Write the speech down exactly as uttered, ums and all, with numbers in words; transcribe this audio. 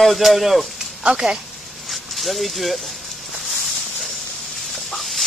No, no, no. Okay. Let me do it.